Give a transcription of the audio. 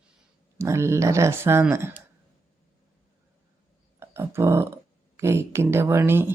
നല്ല രസമാണ്. അപ്പോൾ കേക്കിന്റെ പണി.